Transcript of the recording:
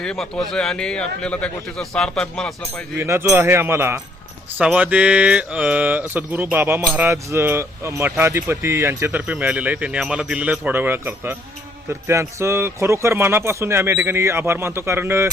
हे महत्वाचं आहे आणि आपल्याला त्या गोष्टीचा सार्थ अभिमान असला पाहिजे. विना जो आहे आम्हाला सवादे सद्गुरू बाबा महाराज मठाधिपती यांच्यातर्फे मिळालेला आहे. त्यांनी आम्हाला दिलेलं आहे थोड्या वेळाकरता, तर त्यांचं खरोखर मनापासून आम्ही या ठिकाणी आभार मानतो, कारण.